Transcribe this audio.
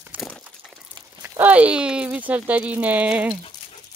¡Ay, mis saltarines!